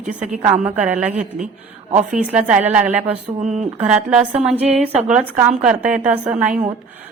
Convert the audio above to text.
सगळी कामं करायला घेतली. ऑफिसला जायला लागल्यापासून घरातलं असं म्हणजे सगळंच काम करता येतं असं नाही होत.